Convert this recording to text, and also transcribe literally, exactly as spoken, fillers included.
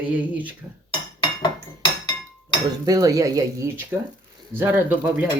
Яєчка. Розбила я яєчка. Зараз додаю.